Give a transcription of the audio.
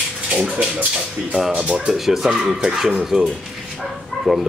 Aborted the puppy. Aborted. She has some infection also from the